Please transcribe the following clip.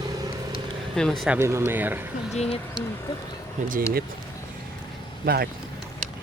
Ano masasabi mo, Mayor? Majinit dito. Majinit? Bakit?